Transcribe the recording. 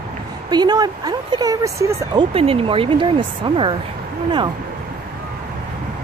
But you know, I don't think I ever see this open anymore, even during the summer. I don't know.